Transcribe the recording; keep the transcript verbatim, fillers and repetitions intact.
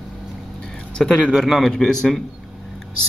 ستجد برنامج باسم.